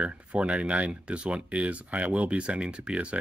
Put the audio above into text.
$4.99. This one is, I will be sending to PSA.